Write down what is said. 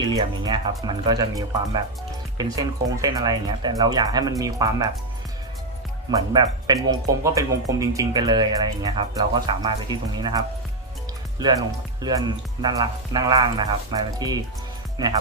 เหลี่ยมอย่างเงี้ยครับ มันก็จะมีความแบบเป็นเส้นโค้งเส้นอะไรอย่างเงี้ย แต่เราอยากให้มันมีความแบบ เหมือนแบบเป็นวงกลมก็เป็นวงกลมจริง ๆ ไปเลยอะไรอย่างเงี้ยครับ เราก็สามารถไปที่ตรงนี้นะครับ เลื่อนลงเลื่อนด้านล่างด้านล่างนะครับ มาที่เนี่ยครับ